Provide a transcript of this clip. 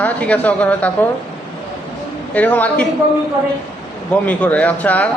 হ্যাঁ ঠিক আছে, অজ্ঞান হয়। তারপর এরকম আর কি? বমি করে। বমি করে। আচ্ছা, আর?